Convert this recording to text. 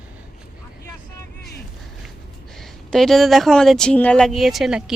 তো এটাতে দেখো আমাদের ঝিঙ্গা লাগিয়েছে নাকি।